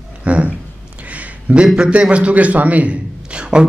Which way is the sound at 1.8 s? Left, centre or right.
Centre.